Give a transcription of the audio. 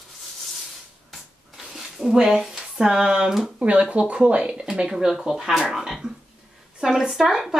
with some really cool Kool-Aid and make a really cool pattern on it. So I'm going to start